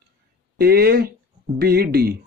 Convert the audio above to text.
ABD।